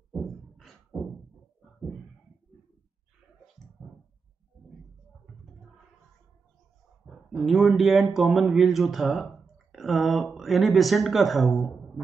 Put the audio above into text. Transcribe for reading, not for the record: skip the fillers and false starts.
New India and Commonweal जो था Annie Besant का था वो।